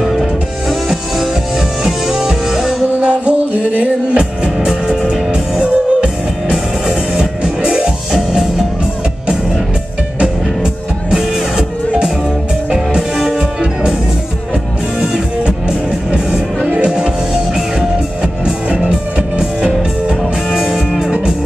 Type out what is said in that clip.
I will not hold it in.